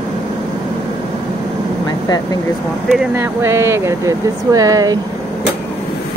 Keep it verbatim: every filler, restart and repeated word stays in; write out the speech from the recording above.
My fat fingers won't fit in that way. I gotta do it this way.